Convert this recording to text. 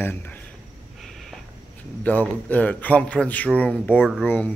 And the conference room, boardroom.